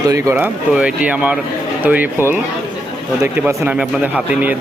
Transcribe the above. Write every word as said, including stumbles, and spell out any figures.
তৈরি করা। তো এটি আমার তৈরি ফুল। তো দেখতে পাচ্ছেন, আমি আপনাদের হাতে নিয়ে।